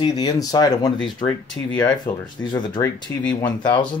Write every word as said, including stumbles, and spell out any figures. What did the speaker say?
See the inside of one of these Drake T V I filters. These are the Drake T V one thousand.